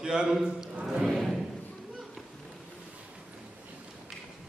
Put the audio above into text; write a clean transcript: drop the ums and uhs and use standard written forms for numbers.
Pathian.